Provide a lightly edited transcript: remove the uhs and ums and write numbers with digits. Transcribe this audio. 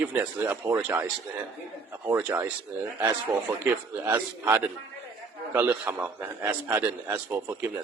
Forgiveness หรือ apologize นะฮะ apologize หรือ ask for forgive หรือ ask pardon ก็เลือกคำเอานะ ask pardon, ask for forgiveness.